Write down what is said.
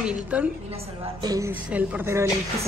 Milton es el portero del edificio.